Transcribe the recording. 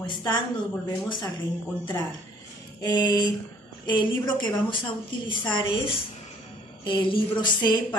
Están? Nos volvemos a reencontrar. El libro que vamos a utilizar es el libro C.